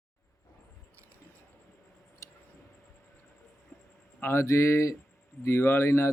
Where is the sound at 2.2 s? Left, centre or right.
Left.